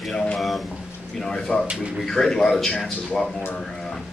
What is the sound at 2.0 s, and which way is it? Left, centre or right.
Speech, centre.